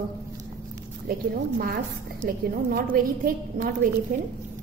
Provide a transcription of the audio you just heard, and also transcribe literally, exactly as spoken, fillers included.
Like you know mask, like you know not very thick, not very thin.